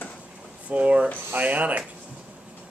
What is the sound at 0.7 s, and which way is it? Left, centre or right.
Speech, right.